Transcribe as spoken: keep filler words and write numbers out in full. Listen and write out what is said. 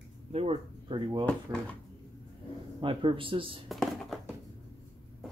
They work pretty well for my purposes.